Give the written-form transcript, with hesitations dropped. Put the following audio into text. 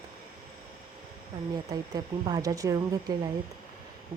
आणि आता इथे आपण भाज्या चिरून घेतलेल्या आहेत.